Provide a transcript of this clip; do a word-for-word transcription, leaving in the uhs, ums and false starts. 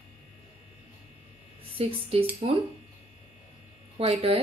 Six teaspoon white oil.